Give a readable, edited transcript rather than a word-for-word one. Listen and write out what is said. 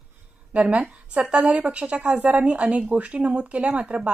दरम्यान, सत्ताधारी पक्षाच्या खासदारांनी अनेक गोष्टी नमूद केल्या, मात्र.